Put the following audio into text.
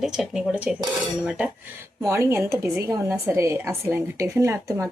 చట్నీ కూడా చేసేస్తాను అనమాట. మార్నింగ్ ఎంత బిజీగా ఉన్నా సరే అసలు ఇంకా టిఫిన్ లేకపోతే మాత్రం.